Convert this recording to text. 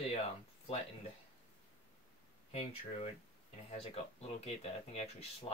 A flattened Hangtru, and it has like a little gate that I think actually